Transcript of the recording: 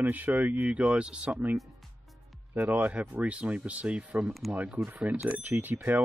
Going to show you guys something that I have recently received from my good friends at GTPower.